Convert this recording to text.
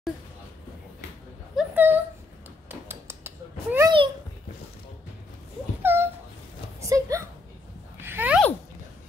Cuckoo. Where are you? Say hi.